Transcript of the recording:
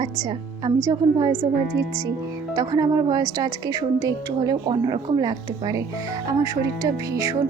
আচ্ছা, আমি যখন ভয়েস ওভার দিচ্ছি তখন আমার ভয়েসটা আজকে শুনতে একটু হলেও অন্যরকম লাগতে পারে। আমার শরীরটা ভীষণ।